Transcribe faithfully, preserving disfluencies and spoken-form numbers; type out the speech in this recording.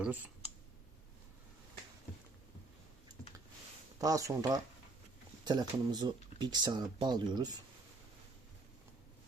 Daha sonra telefonumuzu bilgisayara bağlıyoruz.